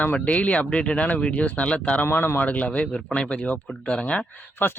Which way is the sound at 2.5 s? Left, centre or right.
Left.